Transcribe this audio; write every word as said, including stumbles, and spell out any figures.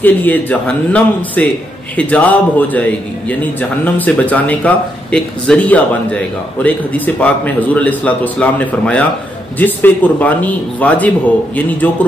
के लिए जहन्नम से हिजाब हो जाएगी, यानी जहन्नम से बचाने का एक जरिया बन जाएगा। और एक हदीस पाक में हजूर अलैहिस्सलाम ने फरमाया, जिस पे कुर्बानी वाजिब हो, यानी जो।